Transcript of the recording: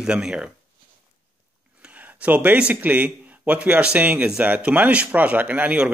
Them here. So basically, what we are saying is that to manage project in any